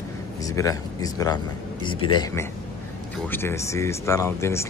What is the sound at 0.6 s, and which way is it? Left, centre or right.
Speech, centre.